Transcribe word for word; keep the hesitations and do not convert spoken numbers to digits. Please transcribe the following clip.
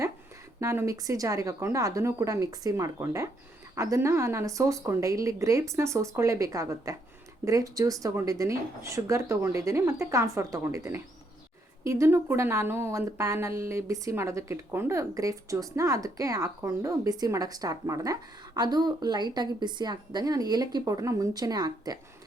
ನಾನು ಮಿಕ್ಸಿ ಜಾರಿಗೆ ಹಾಕ್ಕೊಂಡು ಅದನ್ನು ಕೂಡ ಮಿಕ್ಸಿ ಮಾಡಿಕೊಂಡೆ. ಅದನ್ನು ನಾನು ಸೋಸ್ಕೊಂಡೆ. ಇಲ್ಲಿ ಗ್ರೇಪ್ಸ್ನ ಸೋಸ್ಕೊಳ್ಳೇಬೇಕಾಗುತ್ತೆ. ಗ್ರೇಪ್ಸ್ ಜ್ಯೂಸ್ ತೊಗೊಂಡಿದ್ದೀನಿ, ಶುಗರ್ ತೊಗೊಂಡಿದ್ದೀನಿ ಮತ್ತು ಕಾರ್ನ್ಫ್ಲೋರ್ ತೊಗೊಂಡಿದ್ದೀನಿ. ಇದನ್ನು ಕೂಡ ನಾನು ಒಂದು ಪ್ಯಾನಲ್ಲಿ ಬಿಸಿ ಮಾಡೋದಕ್ಕೆ ಇಟ್ಕೊಂಡು ಗ್ರೇಪ್ ಜ್ಯೂಸನ್ನ ಅದಕ್ಕೆ ಹಾಕ್ಕೊಂಡು ಬಿಸಿ ಮಾಡೋಕ್ಕೆ ಸ್ಟಾರ್ಟ್ ಮಾಡಿದೆ. ಅದು ಲೈಟಾಗಿ ಬಿಸಿ ಆಗ್ತಿದ್ದಂಗೆ ನಾನು ಏಲಕ್ಕಿ ಪೌಡ್ರನ್ನ ಮುಂಚೆನೇ ಹಾಕಿದೆ.